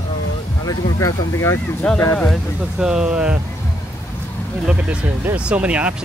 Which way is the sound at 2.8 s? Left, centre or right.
Centre.